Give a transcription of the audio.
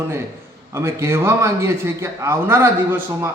અમે કહેવા માંગીએ છીએ કે આવનારા દિવસોમાં.